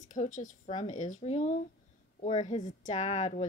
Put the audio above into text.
Coaches from Israel, or his dad was.